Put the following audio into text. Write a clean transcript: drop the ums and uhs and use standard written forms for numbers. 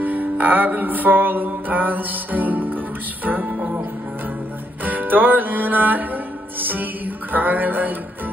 I've been followed by the same ghost for all my life. Darling, I hate to see you cry like this.